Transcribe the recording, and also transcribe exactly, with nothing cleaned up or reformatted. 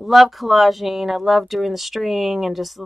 Love collaging. I love doing the string and just